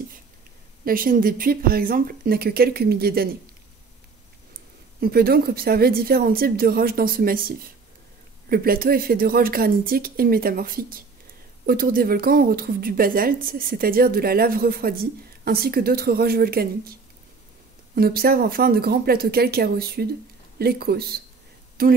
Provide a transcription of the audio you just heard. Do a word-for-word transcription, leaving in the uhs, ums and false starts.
La chaîne des Puys, par exemple, n'a que quelques milliers d'années. On peut donc observer différents types de roches dans ce massif. Le plateau est fait de roches granitiques et métamorphiques. Autour des volcans, on retrouve du basalte, c'est-à-dire de la lave refroidie, ainsi que d'autres roches volcaniques. On observe enfin de grands plateaux calcaires au sud, les Causses, dont les